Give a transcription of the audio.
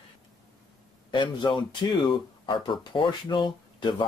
Emzone 2 are proportional divided.